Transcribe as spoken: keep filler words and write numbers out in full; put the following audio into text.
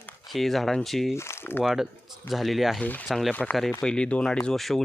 ही झाडांची वाढ झालेली आहे चांगल्या प्रकारे. पहिली दोन अडीच वर्ष.